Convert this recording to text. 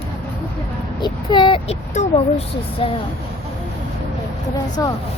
잎도 먹을 수 있어요. 네, 그래서.